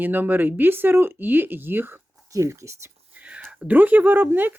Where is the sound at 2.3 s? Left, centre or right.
Right.